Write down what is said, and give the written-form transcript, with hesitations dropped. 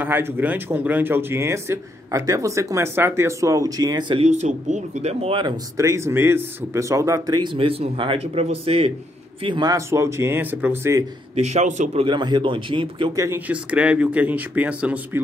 Rádio grande, com grande audiência, até você começar a ter a sua audiência ali, o seu público, demora uns 3 meses. O pessoal dá 3 meses no rádio para você firmar a sua audiência, para você deixar o seu programa redondinho, porque o que a gente escreve, o que a gente pensa nos pilotos.